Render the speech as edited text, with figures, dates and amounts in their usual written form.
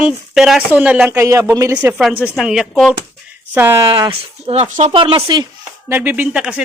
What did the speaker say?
Peraso na lang kaya bumili si Francis ng Yakult sa pharmacy. Nagbibinta kasi.